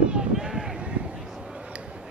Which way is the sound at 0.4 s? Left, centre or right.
Centre.